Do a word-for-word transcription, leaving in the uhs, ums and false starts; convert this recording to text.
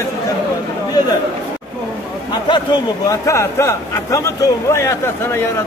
Bir de ata tohumu bu, ata ata. Atamın tohumu, vay ata sana yaradı.